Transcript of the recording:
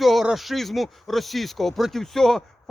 Цього рашизму російського, проти всього.